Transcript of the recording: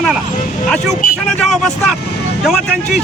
अशी उपोषणं जेव्हा बसतात तेव्हा त्यांची.